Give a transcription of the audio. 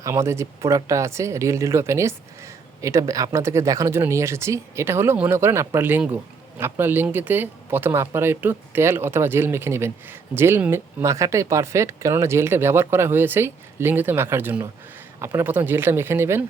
আমাদের যে প্রোডাক্টটা আছে real dildo penis, এটা আপনাদেরকে দেখানোর জন্য নিয়ে এসেছি। এটা হলো মনে করেন আপনার লিঙ্গ, আপনার লিঙ্গেতে প্রথমে আপনারা একটু তেল অথবা জেল মেখে নেবেন। জেল মাখাটাই পারফেক্ট, কেননা জেলটা ব্যবহার করা হয়েছেই লিঙ্গেতে মাখার জন্য। আপনারা প্রথম জেলটা মেখে নেবেন।